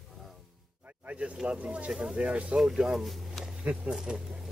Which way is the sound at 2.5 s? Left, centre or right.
Centre.